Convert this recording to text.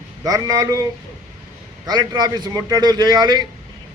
ధర్నాలు, collector office ముట్టడులు చేయాలి.